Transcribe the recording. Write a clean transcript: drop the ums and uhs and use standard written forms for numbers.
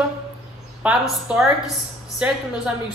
Para os torques, certo, meus amigos?